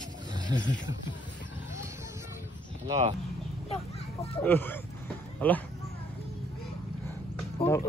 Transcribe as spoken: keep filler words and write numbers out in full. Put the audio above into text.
Hala. Hala.